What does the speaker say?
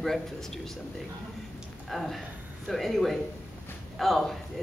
Breakfast or something. So anyway, oh,